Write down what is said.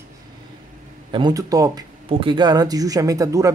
É muito top, porque garante justamente a durabilidade.